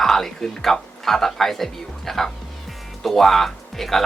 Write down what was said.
อะไรขึ้นกับท่าตัดไพ่ใส่บิวนะครับ ตัวเอก